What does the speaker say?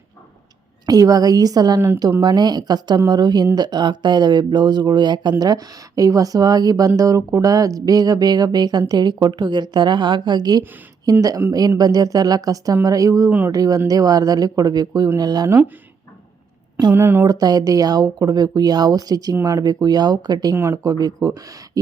ಇವಾಗ ಈ ಸಲ ನಾನು ತುಂಬಾ ಕಸ್ಟಮರು ಹಿಂದೆ ಆಗ್ತಾಯಿದ್ದಾವೆ ಬ್ಲೌಸ್ಗಳು. ಯಾಕಂದ್ರೆ ಈ ಹೊಸವಾಗಿ ಬಂದವರು ಕೂಡ ಬೇಗ ಬೇಗ ಬೇಕಂತೇಳಿ ಕೊಟ್ಟು ಹೋಗಿರ್ತಾರೆ. ಹಾಗಾಗಿ ಹಿಂದೆ ಏನು ಬಂದಿರ್ತಾರಲ್ಲ ಕಸ್ಟಮರ್, ಇವು ನೋಡಿರಿ ಒಂದೇ ವಾರದಲ್ಲಿ ಕೊಡಬೇಕು ಇವನ್ನೆಲ್ಲನೂ. ಅವನ್ನ ನೋಡ್ತಾ ಇದ್ದೆ, ಯಾವ ಕೊಡಬೇಕು, ಯಾವ ಸ್ಟಿಚಿಂಗ್ ಮಾಡಬೇಕು, ಯಾವ ಕಟಿಂಗ್ ಮಾಡ್ಕೋಬೇಕು.